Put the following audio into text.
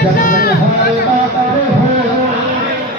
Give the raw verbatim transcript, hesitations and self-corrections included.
जश्न हर बार हो।